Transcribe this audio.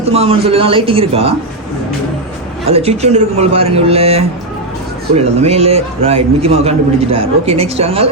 மாமான்னு சொல்லுவாங்க. லைட்டிங் இருக்கா? அதில் சுவிட்ச் ஒன்று இருக்கும் போல பாருங்க. உள்ள உள்ள அந்த மேலே. ரைட், மிக்கி மாவு கண்டுபிடிச்சிட்டார். ஓகே, நெக்ஸ்ட் அங்கே.